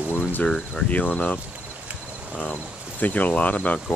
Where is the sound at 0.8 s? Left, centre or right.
Left.